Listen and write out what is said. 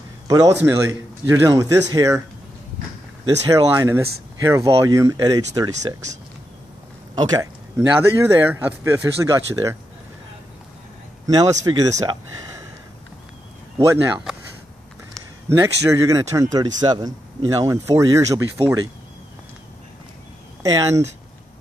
But ultimately, you're dealing with this hair, this hairline, and this hair volume at age 36. Okay, now that you're there, I've officially got you there. Now let's figure this out. What now? Next year, you're going to turn 37. You know, in 4 years, you'll be 40. And